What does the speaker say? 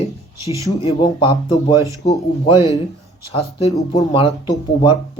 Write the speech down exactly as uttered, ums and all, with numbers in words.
শিশু এবং প্রাপ্তবয়স্ক উভয়ের স্বাস্থ্যের উপর মারাত্মক প্রভাব।